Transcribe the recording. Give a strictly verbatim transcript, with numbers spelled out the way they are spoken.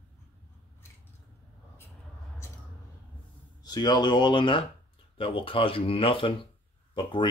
See all the oil in there? That will cause you nothing but grief.